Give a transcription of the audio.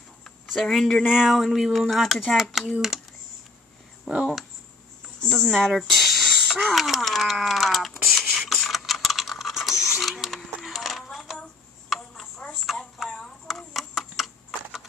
Surrender now and we will not attack you. Well, it doesn't matter.